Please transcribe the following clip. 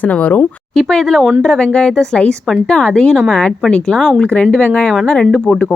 வரும். இப்போ இதில் 1.5 வெங்காயத்தை ஸ்லைஸ் பண்ணிட்டு அதையும் நம்ம ஆட் பண்ணிக்கலாம். உங்களுக்கு 2 வெங்காயம் வேணால் 2 போட்டுக்கோங்க.